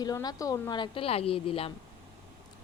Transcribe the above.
না, তো অন্য আর একটা লাগিয়ে দিলাম।